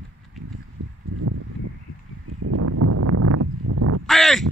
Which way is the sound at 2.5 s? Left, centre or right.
Right.